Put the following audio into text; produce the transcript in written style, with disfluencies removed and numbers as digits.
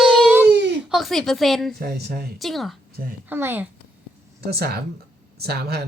60% ใช่ใช่ จริงเหรอ ใช่ ทำไมอ่ะ ก็สามหาร